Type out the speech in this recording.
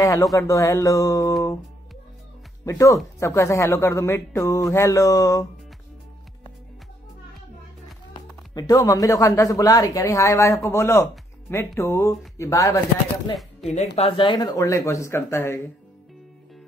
Hello कर दो, hello मिट्टू, सबको ऐसे हेलो कर दो मिट्टू, हेलो मिट्टू। मम्मी देखो अंदर से बुला रही, कह रही हाय बाय सबको बोलो। मिट्टू ये बार बार जाएगा अपने टीने के पास जाएगा ना तो उड़ने की कोशिश करता है ये।